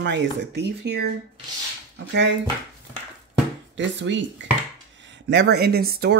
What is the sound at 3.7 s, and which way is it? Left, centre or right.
Speech, right.